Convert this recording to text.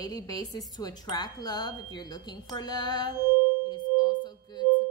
Daily basis to attract love if you're looking for love. It is also good to